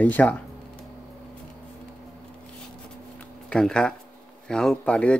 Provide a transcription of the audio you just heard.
一下，展开，然后把这个。